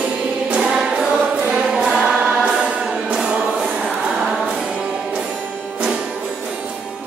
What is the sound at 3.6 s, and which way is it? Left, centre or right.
Music, right.